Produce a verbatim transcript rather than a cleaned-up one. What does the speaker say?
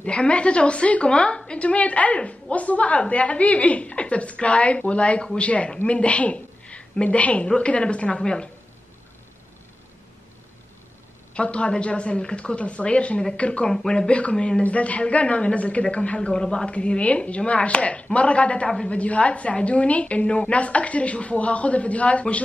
دحين ما يحتاج اوصيكم، ها أنتم مية ألف، وصوا بعض يا حبيبي. Subscribe و like و share من دحين من دحين، روح كذا أنا بستناكم، يلا حطوا هذا الجرس الكتكوت الصغير عشان يذكركم وينبهكم اني نزلت حلقة. ناوي انزل كذا كم حلقة ورا بعض كثيرين يا جماعة. Share، مرة قاعدة اتعب في الفيديوهات، ساعدوني انه ناس أكثر يشوفوها. خذوا الفيديوهات وانشروها.